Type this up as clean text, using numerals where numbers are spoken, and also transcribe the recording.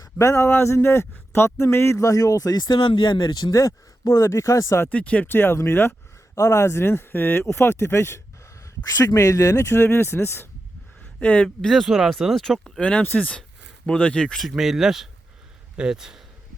Ben arazimde tatlı meyil dahi olsa istemem diyenler için de burada birkaç saatlik kepçe yardımıyla arazinin ufak tefek küçük meyillerini çözebilirsiniz. Bize sorarsanız çok önemsiz buradaki küçük meyiller. Evet.